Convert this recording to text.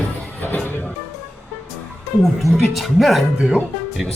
오, 눈빛 장난 아닌데요? 그리고.